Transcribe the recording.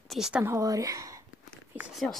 Tills den har. Tills jag.